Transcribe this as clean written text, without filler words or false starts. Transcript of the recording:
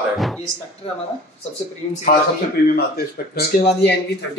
ये स्पेक्टर हमारा सबसे प्रीमियम। हाँ, सबसे प्रीमियम आते हैं स्पेक्टर। उसके बाद ये NV30।